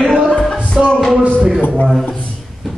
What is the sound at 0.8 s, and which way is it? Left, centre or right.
Music, centre.